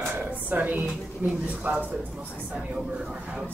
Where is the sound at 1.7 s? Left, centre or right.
Right.